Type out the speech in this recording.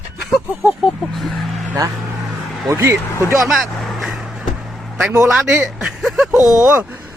นะ โอ้ยพี่สุดยอดมาก แตงโมร้านนี้ โอ้โห